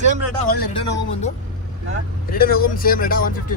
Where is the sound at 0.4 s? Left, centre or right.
Centre.